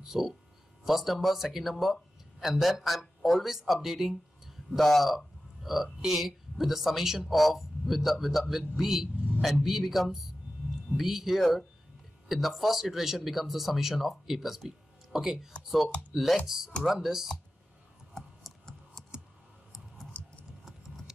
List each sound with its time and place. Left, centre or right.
0.0 s speech: centre
18.1 s computer keyboard: centre
20.1 s a sound: left